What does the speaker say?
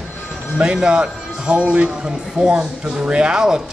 May not wholly conform to the reality.